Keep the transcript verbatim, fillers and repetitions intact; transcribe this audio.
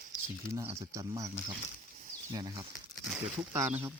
สิ่งที่น่าอัศจรรย์มากนะครับ เนี่ยนะครับสังเกตทุกตานะครับ